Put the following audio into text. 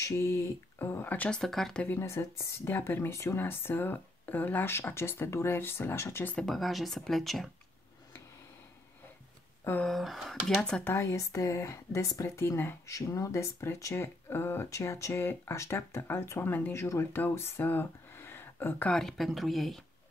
Și această carte vine să-ți dea permisiunea să lași aceste dureri, să lași aceste bagaje să plece. Viața ta este despre tine și nu despre ceea ce așteaptă alți oameni din jurul tău să cari pentru ei.